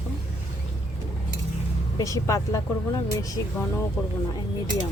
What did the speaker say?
বেশি পাতলা করব না, বেশি ঘনও করব না, মিডিয়াম।